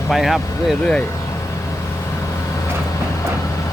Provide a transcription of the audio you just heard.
ไปครับเรื่อยๆ